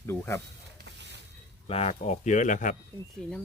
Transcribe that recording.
ดูครับ รากออกเยอะแล้วครับ เป็นสีน้ำ